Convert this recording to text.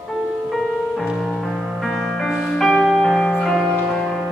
(no speech)